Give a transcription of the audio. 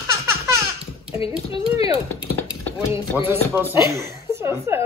I think it's supposed to be a wooden spoon. What's it supposed to do? It's supposed to